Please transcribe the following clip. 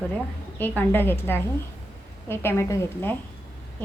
करूया. एक अंडा घेतला आहे, एक टॅमॅटो घेतला आहे.